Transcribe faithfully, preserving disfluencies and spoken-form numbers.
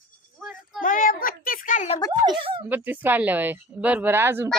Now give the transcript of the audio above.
मग बत्तीस काढलं, बत्तीस. बत्तीस काढल्या वय. बर बर, अजून?